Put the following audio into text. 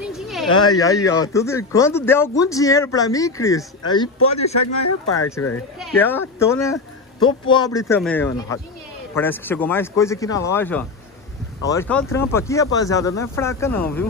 Em dinheiro. Aí, ó, tudo, quando der algum dinheiro pra mim, Cris, aí pode deixar que nós reparte, velho. Que ela tô, né? Tô pobre também, mano. Parece que chegou mais coisa aqui na loja, ó. A loja que ela trampa aqui, rapaziada, não é fraca não, viu?